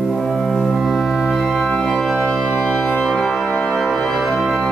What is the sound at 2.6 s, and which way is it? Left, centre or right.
Music, centre.